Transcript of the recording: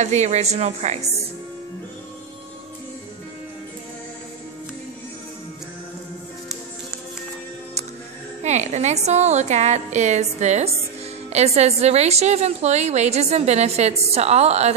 Of the original price. All right, the next one we'll look at is this. It says the ratio of employee wages and benefits to all other